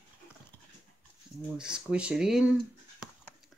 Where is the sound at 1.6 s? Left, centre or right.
Centre.